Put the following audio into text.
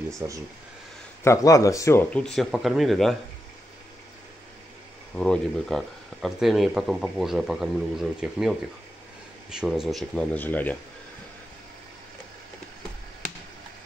Не сожрут. Так, ладно, все. Тут всех покормили, да? Вроде бы как. Артемия потом попозже я покормлю уже у тех мелких. Еще разочек на ночь глядя.